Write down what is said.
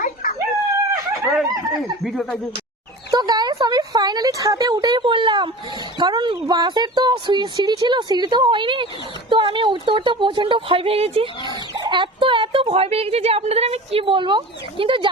তো গাইস, আমি ফাইনালি ছাদে উঠেই পড়লাম, কারণ বাসের তো সিঁড়ি ছিল, সিঁড়ি তো হয়নি। তো আমি উঠতে উঠতে প্রচন্ড ভয় পেয়ে গেছি, এত এত ভয় পেয়ে গেছি যে আপনাদের আমি কি বলবো, কিন্তু।